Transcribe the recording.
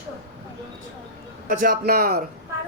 আছে আপনার?